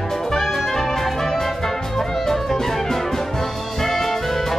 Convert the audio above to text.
(no speech)